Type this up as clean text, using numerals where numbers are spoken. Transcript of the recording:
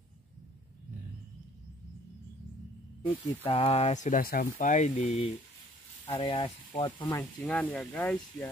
Ini kita sudah sampai di area spot pemancingan ya guys ya.